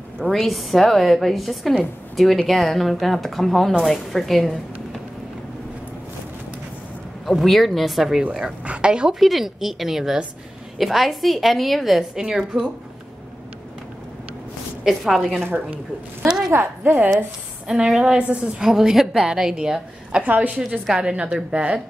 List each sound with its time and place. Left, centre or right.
0.3 s a woman's voice: centre
7.2 s a woman's voice: centre
9.2 s a woman's voice: centre
12.2 s a woman's voice: centre
14.8 s a woman's voice: centre
17.8 s a woman's voice: centre
18.1 s a woman's voice: right
18.6 s a woman's voice: centre
20.2 s a woman's voice: right
20.6 s a woman's voice: centre